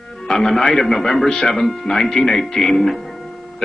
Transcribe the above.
On the night of November 7th, 1918, the